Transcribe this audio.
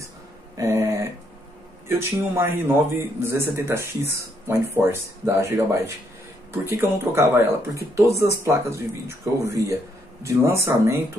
Eu tinha uma R9 270X WindForce da Gigabyte. Por que que eu não trocava ela? Porque todas as placas de vídeo que eu via de lançamento,